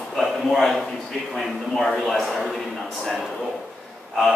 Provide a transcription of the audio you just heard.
But the more I looked into Bitcoin, the more I realized I really didn't understand it at all.